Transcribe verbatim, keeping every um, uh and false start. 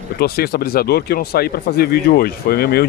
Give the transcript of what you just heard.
Eu tô sem estabilizador que eu não saí para fazer vídeo hoje. Foi meu, meu.